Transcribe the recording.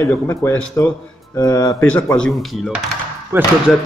Come questo pesa quasi un chilo. Questo oggetto.